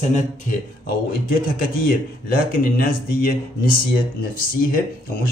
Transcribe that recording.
سندتها أو اديتها كتير، لكن الناس دي نسيت نفسيها ومش.